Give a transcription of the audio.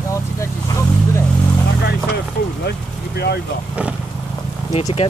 Don't go any further forward, Lee. You'll be over. Need to get